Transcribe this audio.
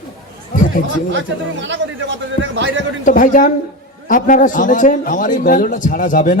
তো ভাইজান আপনারা শুনেছেন, আমার এই গজলটা ছাড়া যাবে না।